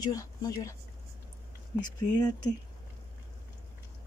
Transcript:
Llora, no llora. Espérate.